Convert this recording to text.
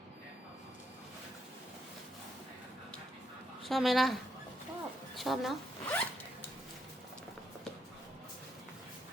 ชอบไหมล่ะ ชอบ ชอบเนาะ